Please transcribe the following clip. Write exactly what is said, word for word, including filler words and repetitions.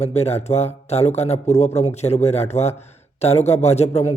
હિંમતભાઈ રાઠવા, તાલુકાના પૂર્વ પ્રમુખ છેલુભાઈ રાઠવા, તાલુકા ભાજપ પ્રમુખ.